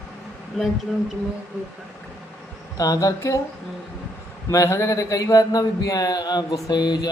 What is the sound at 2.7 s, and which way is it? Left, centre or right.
Speech, left.